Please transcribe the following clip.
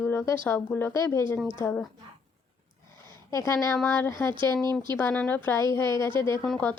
সবগুলোকে ভেজে নিতে হবে। এখানে আমার হচ্ছে নিমকি বানানো প্রায় হয়ে গেছে। দেখুন কত।